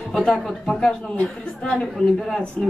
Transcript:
Вот так вот по каждому кристаллику набираются.